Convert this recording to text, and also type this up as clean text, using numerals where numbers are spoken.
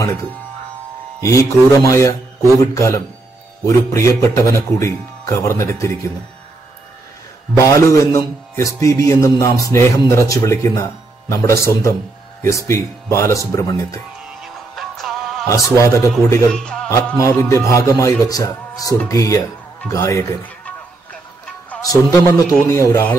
ആണിത്. ഈ ക്രൂരമായ കോവിഡ് കാലം ഒരു പ്രിയപ്പെട്ടവനെ കൂടി കവർന്നെടുത്തിരിക്കുന്നു. ബാലു എന്നും SPB എന്നും നാം സ്നേഹം നിറച്ചു വിളിക്കുന്ന നമ്മുടെ സ്വന്തം SP ബാലസുബ്രഹ്മണ്യത്തെ, ആസ്വാദക കോടികൾ ആത്മാവിന്റെ ഭാഗമായി വച്ച സ്വർഗീയ ഗായകനെ, സ്വന്തമെന്ന് തോന്നിയ ഒരാൾ.